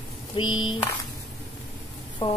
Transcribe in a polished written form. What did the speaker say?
3, 4.